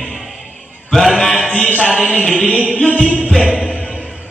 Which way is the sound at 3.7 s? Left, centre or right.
Left.